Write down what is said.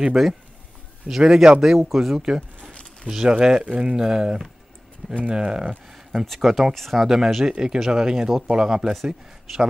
Je vais les garder au cas où que j'aurais un petit coton qui serait endommagé et que j'aurais rien d'autre pour le remplacer. Je travaille.